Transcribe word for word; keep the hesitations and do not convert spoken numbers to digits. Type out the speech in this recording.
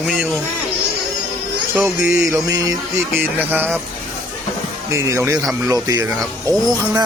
มีอยู่ โชคดีเรามีที่กินนะครับ นี่นี่ตรงนี้ทำโรตีนะครับ โอ้ข้างหน้า